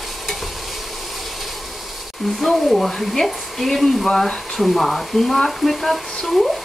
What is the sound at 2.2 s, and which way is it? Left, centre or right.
Speech, centre.